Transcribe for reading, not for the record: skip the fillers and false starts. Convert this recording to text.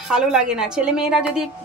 ভালো লাগে না। ছেলে মেয়েরা যদি